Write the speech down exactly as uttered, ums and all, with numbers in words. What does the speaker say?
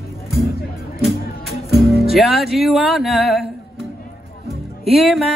Judge you honor, hear my.